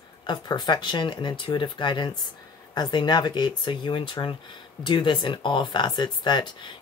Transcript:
of perfection and intuitive guidance as they navigate. So you in turn do this in all facets, that